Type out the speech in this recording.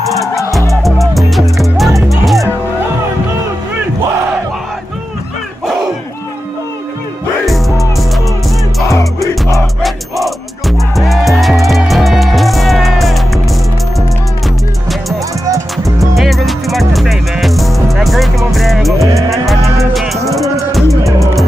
Ain't really too much to say, man. That green team over there ain't gonna be.